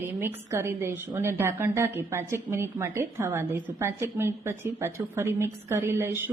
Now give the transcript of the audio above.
Mix કરી દઈશું અને ઢાંકણ ઢાંકી 5એક મિનિટ માટે થવા દઈશું. 5એક મિનિટ પછી પાછું ફરી મિક્સ કરી લઈશું.